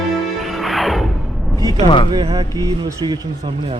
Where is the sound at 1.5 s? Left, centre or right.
Centre.